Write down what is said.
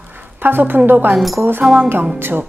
파수풍도관구 서원경축.